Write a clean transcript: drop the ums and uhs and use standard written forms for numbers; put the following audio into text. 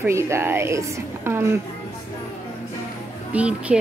For you guys. Bead kit.